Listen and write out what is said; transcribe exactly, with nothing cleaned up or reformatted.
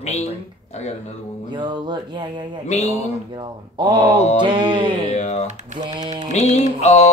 Mean. I got another one with me. Yo, look, yeah, yeah, yeah. Get all of them, get all of them. Oh, oh dang. Yeah. Dang. Mean. Oh.